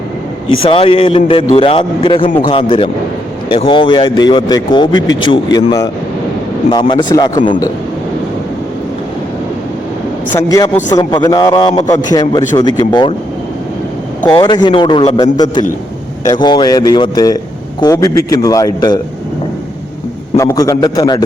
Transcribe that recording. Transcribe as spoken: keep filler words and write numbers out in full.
ഇസ്രായേലിന്റെ ദുരാഗ്രഹം മുഖാന്തരം യഹോവയായ ദൈവത്തെ കോപിപ്പിച്ചു എന്ന് നാം മനസ്സിലാക്കുന്നുണ്ട്. സംഖ്യാപുസ്തകം പതിനാറാമത്തെ അധ്യായം പരിശോധിക്കുമ്പോൾ കോരഹിനോടുള്ള ബന്ധത്തിൽ യഹോവയായ ദൈവത്തെ കോപിപ്പിക്കുന്നതായിട്ട് നമുക്ക് കണ്ടെത്താനായിട്ട്.